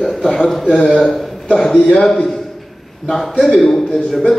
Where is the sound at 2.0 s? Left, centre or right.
Centre.